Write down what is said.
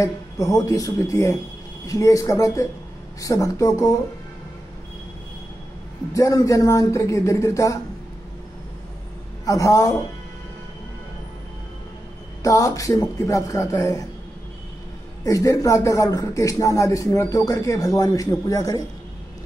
बहुत ही शुभ तिथि है, इसलिए इसका व्रत सब भक्तों को जन्म जन्मांतर की दरिद्रता, अभाव, ताप से मुक्ति प्राप्त कराता है। इस दिन प्रातःकाल उठ करके स्नान आदि से निवृत्त होकर के भगवान विष्णु पूजा करें।